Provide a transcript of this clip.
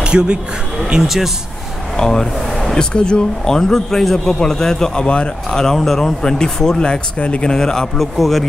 Cubic inches. और इसका जो on road price आपको पड़ता है तो अब अराउंड 24 लैक्स का है। लेकिन अगर आप लोग को अगर